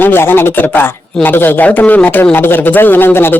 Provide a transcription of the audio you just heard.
மனைவியாக நடித்திருப்பார். நடிகை கௌதமி மற்றும் நடிகர் விஜய் இணைந்து நடித்த.